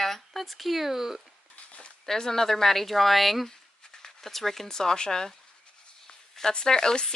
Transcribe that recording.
That's cute. There's another Maddie drawing. That's Rick and Sasha. That's their OC.